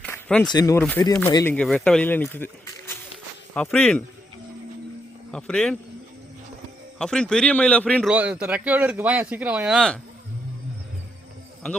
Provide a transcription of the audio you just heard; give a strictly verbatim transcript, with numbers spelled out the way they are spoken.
Friends, இன்னொரு பெரிய மயில் இங்கே வெட்ட வழியில் நிற்குது. அஃப்ரீன், அஃப்ரீன், அஃப்ரீன், பெரிய மயில் அஃப்ரீன். ரோ ரெக்கையோட இருக்கு. வாயா, சீக்கிரம் வாயா. அங்கே.